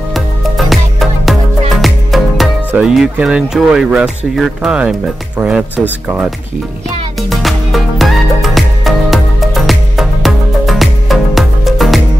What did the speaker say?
So you can enjoy rest of your time at Francis Scott Key.